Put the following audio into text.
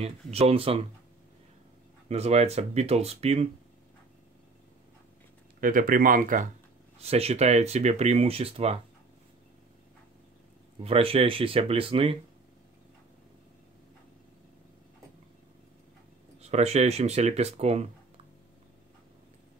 Джонсон. Называется Beetle Spin. Эта приманка сочетает в себе преимущества вращающейся блесны с вращающимся лепестком.